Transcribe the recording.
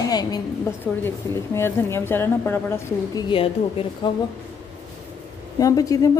I mean बस थोड़ी देर के लिए। मेरा धनिया बेचारा ना पड़ा पड़ा सूख ही गया, धो के रखा हुआ। यहाँ पे चीज़ें।